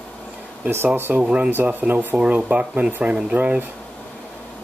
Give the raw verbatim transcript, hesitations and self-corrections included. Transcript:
This also runs off an oh four oh Bachmann frame and drive.